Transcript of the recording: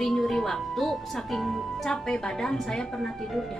Nyuri waktu, saking capek badan, saya pernah tidur di